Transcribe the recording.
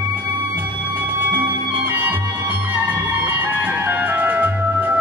(no speech)